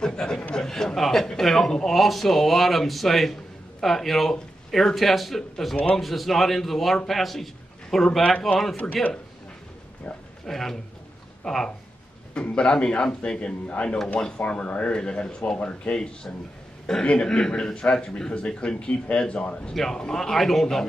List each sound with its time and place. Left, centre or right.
0.0 s a man's voice: centre
0.7 s a man's voice: centre
1.9 s speech: centre
8.3 s a man's voice: centre
8.7 s speech: left
10.4 s a man's voice: centre
12.6 s a man's voice: left
19.7 s a man's voice: centre